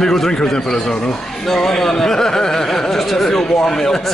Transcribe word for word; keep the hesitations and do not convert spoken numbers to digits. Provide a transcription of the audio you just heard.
Be good drinkers then, fellas, now, no? No, no, no. Just a few warm ups.